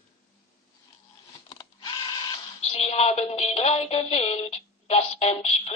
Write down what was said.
Sie haben die 3 gewählt. Das entspricht.